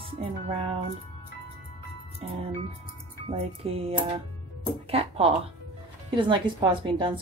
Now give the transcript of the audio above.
And round and like a cat paw. He doesn't like his paws being done.